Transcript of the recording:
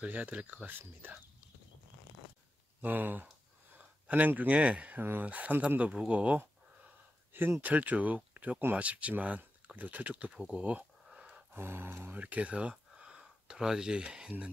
해야 될 것 같습니다. 산행 중에 산삼도 보고 흰 철쭉 조금 아쉽지만 그래도 철쭉도 보고 이렇게 해서 도라지 있는.